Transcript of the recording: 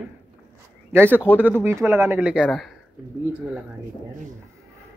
या इसे खोद के तू बीच में लगाने के लिए कह रहा है? बीच में लगाने कह रहा हूँ।